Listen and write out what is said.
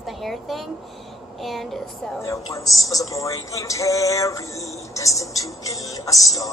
The hair thing, and so. There once was a boy named Harry, destined to be a star.